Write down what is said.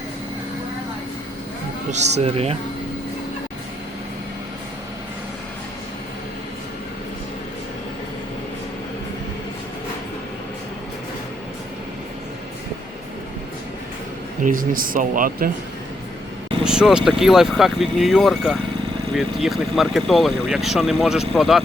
Сири. Різні салати. Ну що ж, такий лайфхак від Нью-Йорка, від їхніх маркетологів. Якщо не можеш продати,